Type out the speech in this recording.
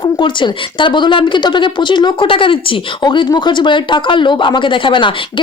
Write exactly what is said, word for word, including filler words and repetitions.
করছেন, তার বদলে আমি কিন্তু আপনাকে পঁচিশ লক্ষ টাকা দিচ্ছি। অগ্নিত মুখার্জি বলে, টাকার লোভ আমাকে দেখাবে না।